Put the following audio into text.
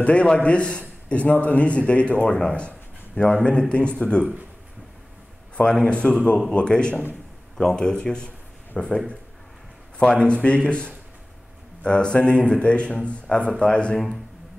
A day like this is not an easy day to organize. There are many things to do. Finding a suitable location, Grand Erciyes, perfect. Finding speakers, sending invitations, advertising.